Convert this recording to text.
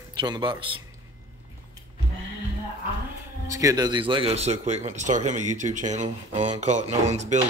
Show in the box. This kid does these Legos so quick. Went to start him a YouTube channel on, call it Nolan's Build.